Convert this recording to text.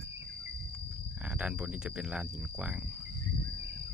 ด้านบนนี้จะเป็นลานหินกว้าง